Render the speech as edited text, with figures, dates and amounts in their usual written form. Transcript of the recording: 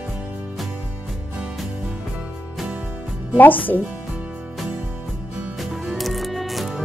Let's see.